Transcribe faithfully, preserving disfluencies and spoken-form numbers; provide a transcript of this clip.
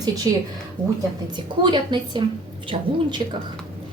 Чи в утятниці, курятниці, в чавунчиках.